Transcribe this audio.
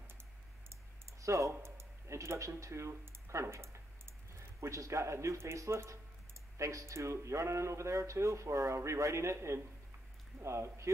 So, introduction to KernelShark, which has got a new facelift, thanks to Jordan over there too for rewriting it in Q.